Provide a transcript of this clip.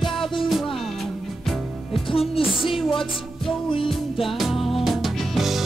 Gather round, they come to see what's going down.